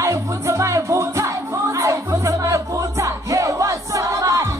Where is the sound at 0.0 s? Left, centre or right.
Right.